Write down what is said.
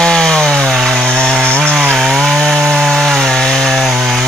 (no speech)